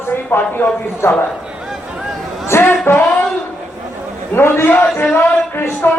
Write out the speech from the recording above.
সেই party office চালায়। যে দল নদিয়া জেলার কৃষ্ণ।